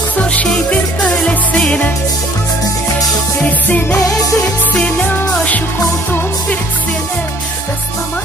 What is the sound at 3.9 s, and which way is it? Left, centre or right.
Music, centre.